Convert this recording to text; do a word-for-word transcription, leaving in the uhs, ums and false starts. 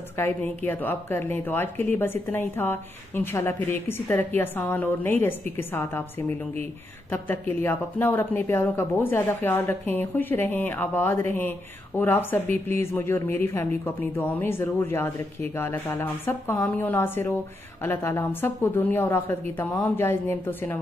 Subscribe नहीं किया तो अब कर लें। तो आज के लिए बस इतना ही था। इंशाल्लाह फिर एक इसी तरह की आसान और नई रेसिपी के साथ आपसे मिलूंगी। तब तक के लिए आप अपना और अपने प्यारों का बहुत ज़्यादा ख्याल रखें, खुश रहें, आबाद रहें। और आप सब भी प्लीज़ मुझे और मेरी फैमिली को अपनी दुआओं में ज़रूर याद रखिएगा। अल्लाह ताला हम सब का हामी और नासिर हो। अल्लाह ताला हम सबको दुनिया और आखिरत की तमाम जायज़ नेमतों से नवाज़।